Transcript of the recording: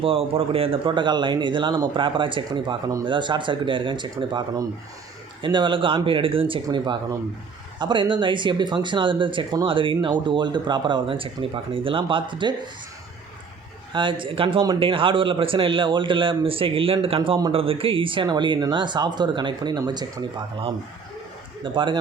போடக்கூடிய அந்த protocol line, இதெல்லாம் நம்ம ப்ராப்பராக செக் பண்ணி பார்க்கணும். ஏதாவது ஷார்ட் சர்க்யூட் ஆயிருக்கான்னு செக் பண்ணி பார்க்கணும். எந்த அளவுக்கு ஆம்பியர் எடுக்குதுன்னு செக் பண்ணி பார்க்கணும். அப்புறம் எந்தெந்த ஐசி எப்படி ஃபங்க்ஷன் ஆகுதுன்றது செக் பண்ணணும். அது இன் அவுட் வோல்ட்டு ப்ராப்பராக வருதான்னு செக் பண்ணி பார்க்கணும். இதெல்லாம் பார்த்துட்டு கன்ஃபார்ம் பண்ணிட்டீங்கன்னா, ஹார்ட்வேரில் பிரச்சனை இல்லை, வோல்ட்டில் மிஸ்டேக் இல்லைன்னு கன்ஃபார்ம் பண்ணுறதுக்கு ஈஸியான வழி என்னென்னா, சாஃப்ட்வேர் கனெக்ட் பண்ணி நம்ம செக் பண்ணி பார்க்கலாம். இந்த பாருங்கள்.